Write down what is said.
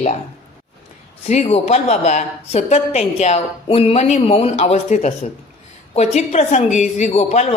श्री गोपाल बाबा सतत त्यांच्या उन्मनी मौन अवस्थेत असत. क्वचित प्रसंगी श्री गोपाल.